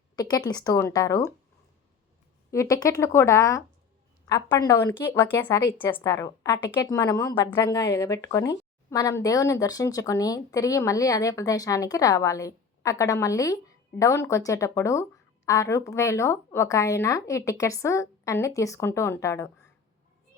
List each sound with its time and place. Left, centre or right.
0.2 s a woman's voice: centre
2.5 s a woman's voice: centre